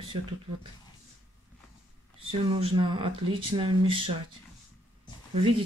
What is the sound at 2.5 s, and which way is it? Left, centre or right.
Speech, centre.